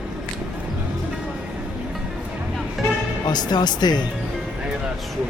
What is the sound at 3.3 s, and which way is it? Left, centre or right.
Speech, left.